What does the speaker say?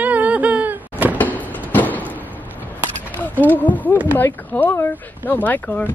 Ooh, my car. No, my car.